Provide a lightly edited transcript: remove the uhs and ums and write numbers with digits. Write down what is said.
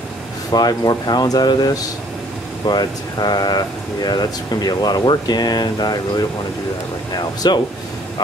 5 more pounds out of this, but yeah, that's going to be a lot of work, and I really don't want to do that right now. So